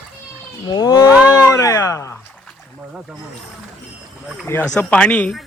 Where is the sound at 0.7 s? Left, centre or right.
Centre.